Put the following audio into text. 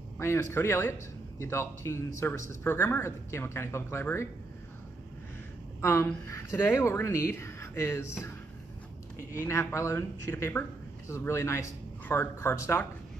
My name is Cody Elliott, the Adult Teen Services Programmer at the Campbell County Public Library. Today what we're going to need is an 8.5 by 11 sheet of paper. This is a really nice hard cardstock.